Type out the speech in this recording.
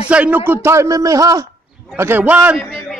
Say Nuku Tai Memeha. Okay, one.